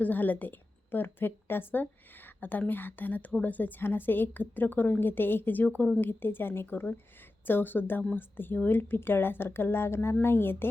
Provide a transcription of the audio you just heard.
झालं ते परफेक्ट असं. आता मी हातानं थोडंसं छान असं एकत्र करून घेते, एकजीव करून घेते, जेणेकरून चवसुद्धा मस्त हे होईल, पिठळल्यासारखं लागणार नाही आहे ते.